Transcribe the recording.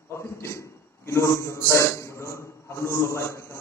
Ba phin tip kino ki website kiba don, hangno ba lait ki kam.